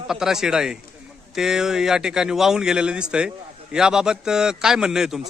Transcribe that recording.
पत्रा शेड आहे ते या ठिकाणी वाहून गेलेलं दिसतंय. याबाबत काय म्हणणं आहे तुमचं?